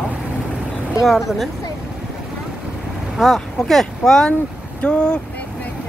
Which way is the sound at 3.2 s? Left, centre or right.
Centre.